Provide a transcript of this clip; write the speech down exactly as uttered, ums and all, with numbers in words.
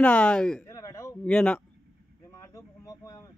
ना ये ना। ये मार दो।